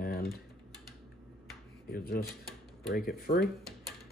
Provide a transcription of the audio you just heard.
And you just break it free.